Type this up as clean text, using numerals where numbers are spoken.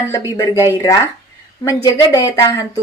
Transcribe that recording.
Lebih bergairah, menjaga daya tahan tubuh.